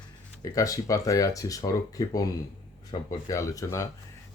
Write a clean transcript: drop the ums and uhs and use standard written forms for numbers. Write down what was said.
81 পাতায় আছে স্বরক্ষেপণ সম্পর্কে আলোচনা।